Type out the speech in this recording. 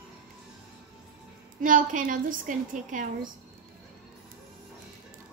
No, okay, no, this is gonna take hours.